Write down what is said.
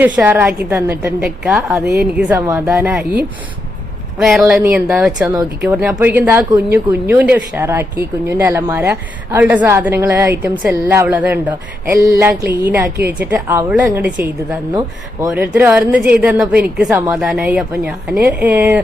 ഉഷാറാക്കി തന്നിട്ടെന്റെ അതേ എനിക്ക് സമാധാനമായി. വേറെ നീ എന്താ വെച്ചാ നോക്കിക്കോ പറഞ്ഞു. അപ്പോഴേക്കും എന്താ കുഞ്ഞുവിന്റെ ഉഷാറാക്കി. കുഞ്ഞുവിന്റെ അലമാര, അവളുടെ സാധനങ്ങൾ, ഐറ്റംസ് എല്ലാം അവളത് ഉണ്ടോ എല്ലാം ക്ലീൻ ആക്കി വെച്ചിട്ട് അവൾ അങ്ങോട്ട് ചെയ്തു തന്നു. ഓരോരുത്തരും ഓരോന്ന് ചെയ്തു തന്നപ്പോൾ എനിക്ക് സമാധാനമായി. അപ്പം ഞാൻ